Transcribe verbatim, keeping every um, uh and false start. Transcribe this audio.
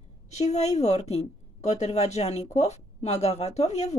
Շիվայի որդին, կոտրված ժանիքով, մագաղաթով և։